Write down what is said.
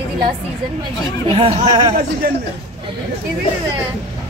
थी last season में जीत गई। सीजन में। इसी।